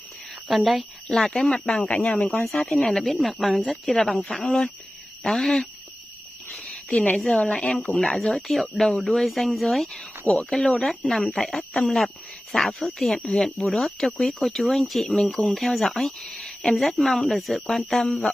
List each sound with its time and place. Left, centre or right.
0.5 s speech: centre
6.6 s a sound: centre
7.2 s speech: centre
8.0 s speech: centre
18.0 s speech: centre